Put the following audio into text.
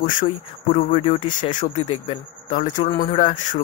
অবশ্যই পুরো ভিডিওটি শেষ অবধি দেখবেন। তাহলে চলুন বন্ধুরা, শুরু।